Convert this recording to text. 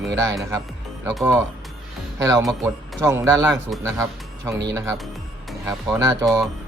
มือได้นะครับ แล้วก็ ให้เรามากดช่องด้านล่างสุดนะครับ ช่องนี้นะครับ พอหน้าจอ